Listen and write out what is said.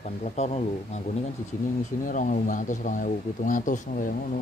Ban pletor lho, nganggone kan sijine ngisine 2500, 2700 kaya ngono.